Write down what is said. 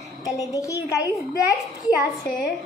তাহলে দেখি guys next কি আছে।